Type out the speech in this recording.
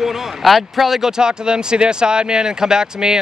I'd probably go talk to them, see their side, man, and come back to me.